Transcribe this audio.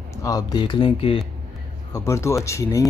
आप देख लें कि ख़बर तो अच्छी नहीं।